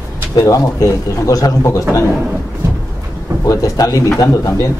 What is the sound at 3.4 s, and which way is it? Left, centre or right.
Speech, left.